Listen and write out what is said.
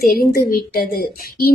தெரிந்துவிட்டது.